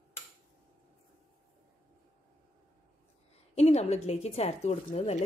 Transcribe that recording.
ഇനി നമ്മളിതിലേക്ക് ചേർത്ത് കൊടുക്കുന്നത് നല്ല